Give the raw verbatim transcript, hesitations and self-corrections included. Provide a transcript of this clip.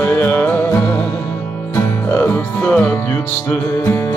I ever thought you'd stay.